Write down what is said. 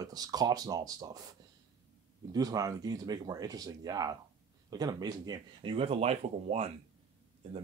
Like the cops and all that stuff. You can do something in the game to make it more interesting. Yeah. Like an amazing game. And you got the Life Book 1 in the